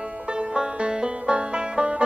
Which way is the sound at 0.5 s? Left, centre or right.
Centre.